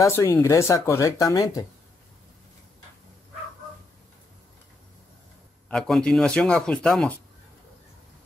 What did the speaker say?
Caso ingresa correctamente. A continuación ajustamos.